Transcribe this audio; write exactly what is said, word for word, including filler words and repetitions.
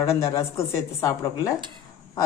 இந்த ரஸ்க்கு சேர்த்து சாப்பிடக்குள்ள.